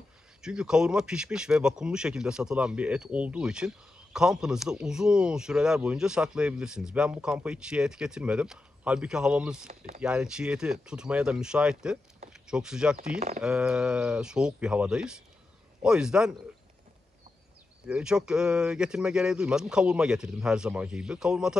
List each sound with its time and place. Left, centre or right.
0.4 s speech: centre
9.7 s speech: right
10.0 s speech: centre
17.8 s speech: centre